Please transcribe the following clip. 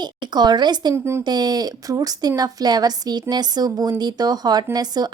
ఈ curd rice తింటుంటే fruits తిన్న ఫ్లేవర్, స్వీట్నెస్, బూందీతో హాట్నెస్.